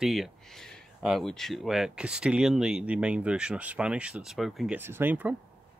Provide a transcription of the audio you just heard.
Where Castilian, the main version of Spanish that's spoken, gets its name from.